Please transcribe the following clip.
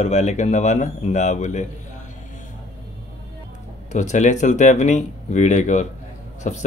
और bell icon दबाना ना भूले। तो चलिए चलते हैं अपनी वीडियो की ओर। सबसे।